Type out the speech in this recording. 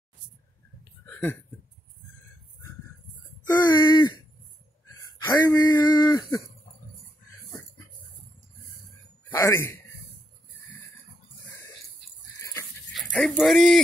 Hey. Hi, Miu. Howdy. Hey, buddy.